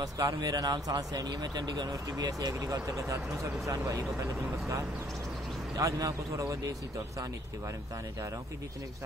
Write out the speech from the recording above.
नमस्कार, मेरा नाम सांस सैनी है। मैं चंडीगढ़ university BSc agriculture का छात्र हूँ। सभी किसान भाइयों को पहले तो नमस्कार। आज मैं आपको थोड़ा बहुत देश हित और किसान हित के बारे में बताने जा रहा हूँ कि जितने किसान।